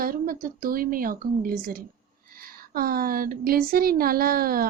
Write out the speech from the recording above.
சருமத்தை தூய்மையாக்கும் கிளிசரின். கிளிசரினால்.